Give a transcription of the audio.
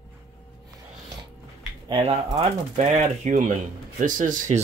And I'm a bad human. This is his